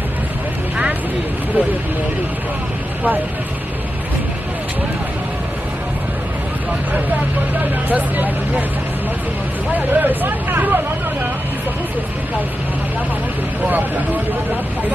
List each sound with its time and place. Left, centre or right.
7.9 s speech: right
9.8 s speech: right
13.7 s speech: right